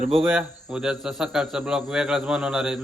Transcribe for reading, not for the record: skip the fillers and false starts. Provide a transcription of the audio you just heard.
तर बघूया, उद्याचा सकाळचा ब्लॉग वेगळाच बनवणार आहे.